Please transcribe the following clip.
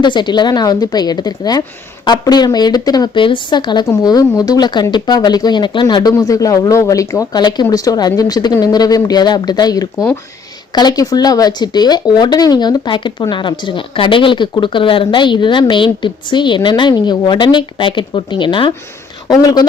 இந்த சட்டியில் தான் நான் வந்து இப்போ எடுத்துருக்கிறேன். அப்படி நம்ம எடுத்து நம்ம பெருசாக கலக்கும் போது முதுகில் கண்டிப்பாக வலிக்கும். எனக்கெல்லாம் நடுமுதுகில் அவ்வளோ வலிக்கும். கலக்கி முடிச்சுட்டு ஒரு 5 நிமிஷத்துக்கு நிமிரவே முடியாது, அப்படி தான் இருக்கும். கலக்கி ஃபுல்லாக வச்சுட்டு உடனே நீங்கள் வந்து பேக்கெட் பண்ண ஆரம்பிச்சிருங்க. கடைகளுக்கு கொடுக்குறதா இருந்தால் இதுதான் மெயின் டிப்ஸு. என்னென்னா நீங்கள் உடனே பேக்கெட் போட்டிங்கன்னா உங்களுக்கு வந்து